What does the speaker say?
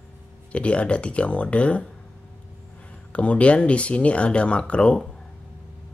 Jadi ada 3 mode. Kemudian di sini ada makro.